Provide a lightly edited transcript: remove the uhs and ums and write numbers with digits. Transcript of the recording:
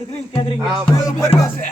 கேக்குறீங்க.